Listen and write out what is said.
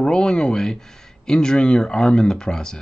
Rolling away, injuring your arm in the process.